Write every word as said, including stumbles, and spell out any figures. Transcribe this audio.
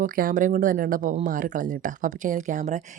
അപ്പോൾ ക്യാമറയും കൊണ്ട് തന്നെ കണ്ടപ്പോൾ പപ്പ മാറി കളഞ്ഞിട്ടാ. പപ്പയ്ക്ക് അങ്ങനെ ക്യാമറ.